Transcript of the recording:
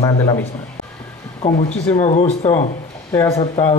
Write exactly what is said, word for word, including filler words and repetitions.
De la misma. Con muchísimo gusto he aceptado.